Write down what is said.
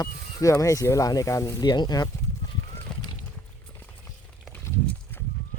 เพื่อไม่ให้เสียเวลาในการเลี้ยงนะครับ